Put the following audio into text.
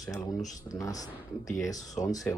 Sé, algunos unas 10, 11.